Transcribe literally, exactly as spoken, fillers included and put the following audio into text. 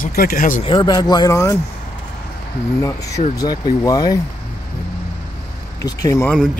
Looks like it has an airbag light on. I'm not sure exactly why. Just came on.